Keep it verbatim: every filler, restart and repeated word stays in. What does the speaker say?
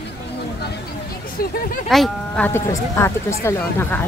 Ay, Ate Chris, Ate Crystal, oh, naka